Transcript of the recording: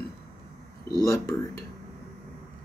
Leopard.